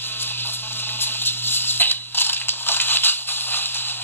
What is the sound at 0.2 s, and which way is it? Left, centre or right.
Music, left.